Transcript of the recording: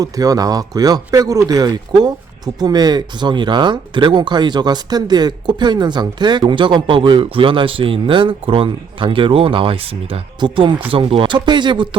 되어 나왔고요. 백으로 되어 있고 부품의 구성이랑 드래곤 카이저가 스탠드에 꼽혀 있는 상태, 용자검법을 구현할 수 있는 그런 단계로 나와 있습니다. 부품 구성도와 첫 페이지부터.